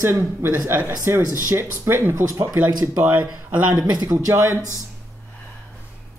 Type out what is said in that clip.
With a series of ships. Britain, of course, populated by a land of mythical giants.